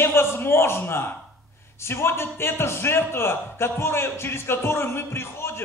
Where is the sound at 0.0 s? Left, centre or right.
Left.